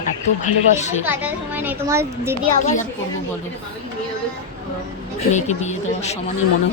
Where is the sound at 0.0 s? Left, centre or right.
Left.